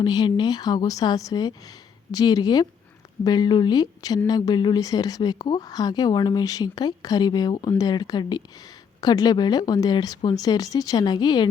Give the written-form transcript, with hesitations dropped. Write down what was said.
ಎಣ್ಣೆ ಹಾಗೂ ಸಾಸಿವೆ, ಜೀರಿಗೆ, ಬೆಳ್ಳುಳ್ಳಿ, ಚೆನ್ನಾಗಿ ಬೆಳ್ಳುಳ್ಳಿ ಸೇರಿಸಬೇಕು. ಹಾಗೆ ಒಣಮೆಣ್ಸಿನ್ಕಾಯಿ, ಕರಿಬೇವು ಒಂದೆರಡು ಕಡ್ಡಿ, ಕಡಲೆಬೇಳೆ ಒಂದೆರಡು ಸ್ಪೂನ್ ಸೇರಿಸಿ ಚೆನ್ನಾಗಿ.